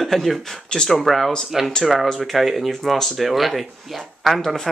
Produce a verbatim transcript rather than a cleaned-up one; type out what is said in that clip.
And you've just on brows Yeah. and two hours with Kate and you've mastered it already. Yeah, yeah. And done a